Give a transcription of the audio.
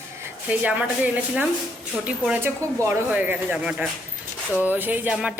সেই জামাটা যে এনেছিলাম, ছোটি পরেছে, খুব বড় হয়ে গেছে জামাটা। তো সেই জামাটা।